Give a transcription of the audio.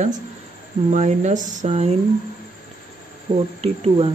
Minus sine 42।